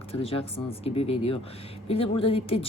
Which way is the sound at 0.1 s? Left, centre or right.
Centre.